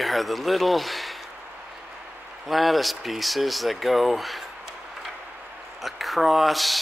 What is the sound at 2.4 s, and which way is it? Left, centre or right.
Speech, centre.